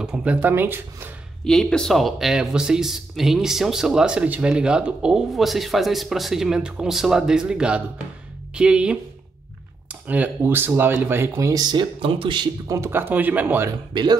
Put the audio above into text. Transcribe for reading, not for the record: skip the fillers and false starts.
Completamente. E aí, pessoal, vocês reiniciam o celular se ele estiver ligado, ou vocês fazem esse procedimento com o celular desligado, que aí o celular ele vai reconhecer tanto o chip quanto o cartão de memória, beleza?